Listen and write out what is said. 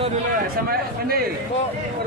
Dulu, sama ini. Kok.